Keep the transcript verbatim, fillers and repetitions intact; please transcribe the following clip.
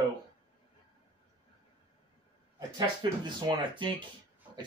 I test fitted this one, I think I